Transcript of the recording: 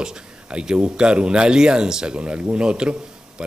Hay que buscar una alianza con algún otro.